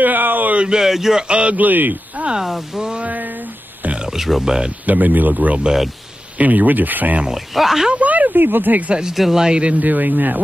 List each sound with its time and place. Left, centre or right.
0.0 s a sound: right
0.7 s speech: centre
1.2 s speech: right
1.6 s speech: right
2.4 s speech: centre
3.0 s speech: right
3.8 s a sound: right
4.1 s speech: centre
4.8 s speech: right
7.2 s speech: centre
7.9 s speech: right
9.1 s speech: centre
9.8 s speech: right